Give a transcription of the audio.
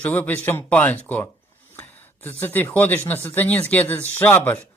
Випити шампанського. То це ти ходиш на сатанінський этот шабаш.